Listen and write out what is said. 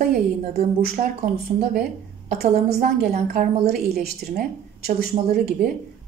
Yayınladığım burçlar konusunda ve atalarımızdan gelen karmaları iyileştirme çalışmaları gibi.